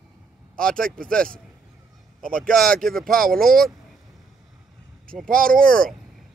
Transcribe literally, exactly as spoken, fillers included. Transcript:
I take possession of my God-given power, Lord, to empower the world.